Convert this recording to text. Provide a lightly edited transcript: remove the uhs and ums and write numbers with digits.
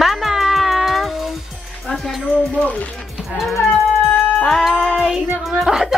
Mama! Pasalubong. Hi!